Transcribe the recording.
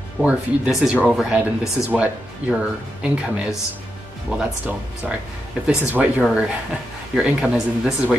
Or if this is your overhead and this is what your income is, well, that's still, sorry. If this is what your income is and this is what